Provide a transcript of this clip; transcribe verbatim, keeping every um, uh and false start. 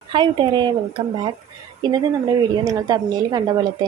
Hi കൂട്ടുകാരെ, welcome back. ഇന്നത്തെ നമ്മുടെ വീഡിയോ നിങ്ങൾ തമ്മിൽ കണ്ട പോലെ തന്നെ.